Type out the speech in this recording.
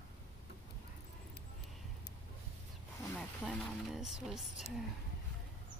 Part of my plan on this was to